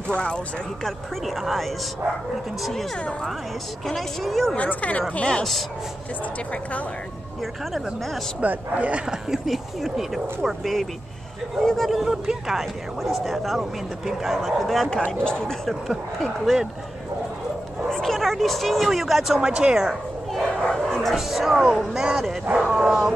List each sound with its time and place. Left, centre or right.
0.1 s speech: centre
0.8 s speech: centre
4.6 s speech: left
8.4 s speech: right
9.3 s speech: centre
12.1 s speech: centre
15.1 s speech: centre
15.6 s speech: centre
17.8 s speech: centre
20.6 s speech: centre